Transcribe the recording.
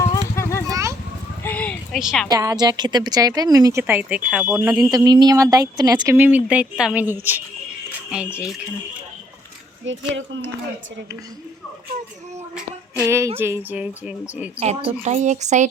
ওই যা যা খেতে চাইবে মিমিকে তাই তাই খাবো। অন্যদিন তো মিমি আমার দায়িত্ব নেই, আজকে মিমির দায়িত্ব আমি নিয়েছি। এই যে এইখানে দেখি এরকম মনে হচ্ছে রে। এই যে এই যে এই যে এই যে, এতটাই এক্সাইটেড।